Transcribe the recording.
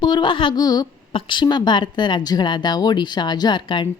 ಪೂರ್ವ ಹಾಗೂ ಪಶ್ಚಿಮ ಭಾರತದ ರಾಜ್ಯಗಳಾದ ಒಡಿಶಾ, ಜಾರ್ಖಂಡ್.